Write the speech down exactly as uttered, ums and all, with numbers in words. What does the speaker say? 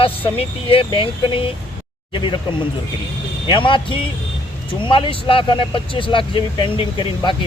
સમિતિએ બેંકની જેવી રકમ મંજૂર કરી, એમાંથી ચુમ્માલીસ લાખ અને પચીસ લાખ જેવી પેન્ડિંગ કરીને બાકી.